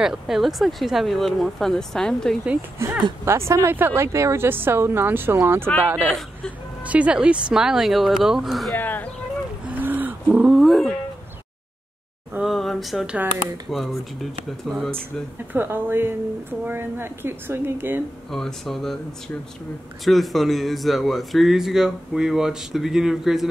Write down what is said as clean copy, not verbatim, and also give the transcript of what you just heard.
It looks like she's having a little more fun this time, don't you think? Yeah. Last time I felt like they were just so nonchalant about it. She's at least smiling a little. Yeah. Woo. Oh, I'm so tired. Why? What'd you do today? Tell me about your day. I put Ollie and Thor in that cute swing again. Oh, I saw that Instagram story. It's really funny is that, what, 3 years ago, we watched the beginning of Grey's